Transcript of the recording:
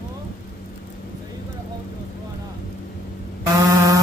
So you've got to hold yours right up.